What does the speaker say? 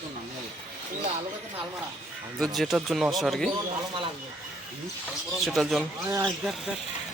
তো যেটার জন্য আসা আর কি, সেটার জন্য।